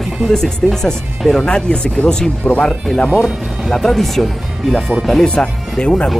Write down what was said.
Longitudes extensas, pero nadie se quedó sin probar el amor, la tradición y la fortaleza de una.